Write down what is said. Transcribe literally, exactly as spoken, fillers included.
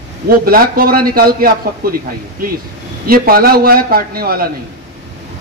वो black cobra निकाल के आप सबको दिखाइए प्लीज। ये पाला हुआ है, काटने वाला नहीं।